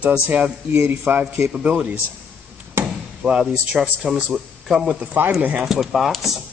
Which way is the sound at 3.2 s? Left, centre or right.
Centre.